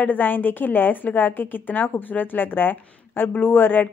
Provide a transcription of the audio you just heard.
Design देखिए less लगा के कितना खूबसूरत लग रहा है और ब्लू और रेड।